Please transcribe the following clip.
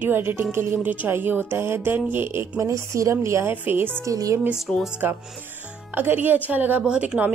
Editing के लिए मुझे चाहिए होता है। Then ये एक मैंने सीरम लिया है फेस के लिए मिस रोज़ का। अगर ये अच्छा लगा, बहुत इकोनॉमिक।